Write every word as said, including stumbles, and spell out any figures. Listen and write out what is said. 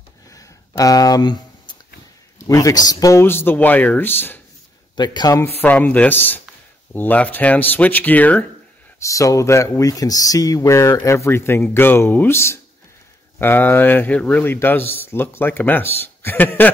Um, we've exposed the wires that come from this left-hand switch gear so that we can see where everything goes. Uh, it really does look like a mess.